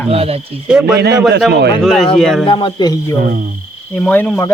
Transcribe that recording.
વાત સાચી છે. એ બંદા બંદામાં હોય. બધું રહે છે યાર. બંદામાં જ પેહી ગયો હોય. એમાં એનું મગજ.